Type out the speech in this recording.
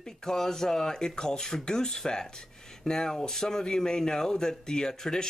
Because it calls for goose fat. Now, some of you may know that the tradition.